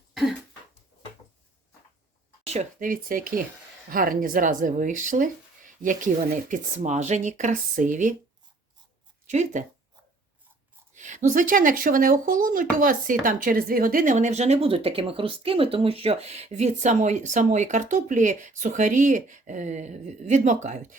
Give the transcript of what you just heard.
Що, дивіться, які гарні зрази вийшли, які вони підсмажені, красиві. Чуєте? Ну, звичайно, якщо вони охолонуть у вас і там через 2 години, вони вже не будуть такими хрусткими, тому що від самої картоплі сухарі відмокають.